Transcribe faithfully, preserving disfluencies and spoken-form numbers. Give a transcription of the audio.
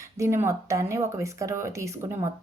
దీన్ని మొత్తాన్ని ఒక విస్కర్ తీసుకుని మొత్తం.